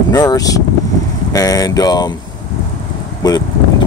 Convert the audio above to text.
Nurse, and with the